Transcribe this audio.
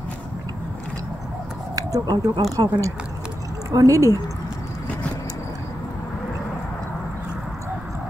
จกเอา จกเอา เข้าไปเลย อ่อนดีดี